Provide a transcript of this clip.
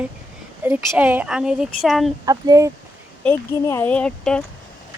रिक्षा आहे आणि रिक्षा आपले एक गिनी आहे वाटतं.